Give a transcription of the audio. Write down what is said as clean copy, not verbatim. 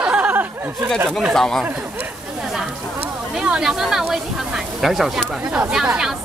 你现在讲那么早吗？真的啦，没有2分半，我已经很满意。 2小时半。 2小时。